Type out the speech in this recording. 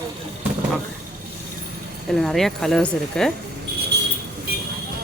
Okay, இதில் நிறையா colours இருக்குது.